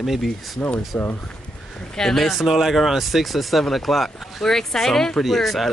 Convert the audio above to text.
It may be snowing, so it may snow like around 6 or 7 o'clock. We're excited. So I'm pretty excited.